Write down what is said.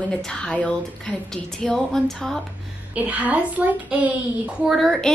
A tiled kind of detail on top. It has like a 1/4